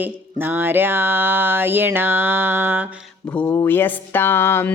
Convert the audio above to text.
Narayana. ഭൂയസ്താം.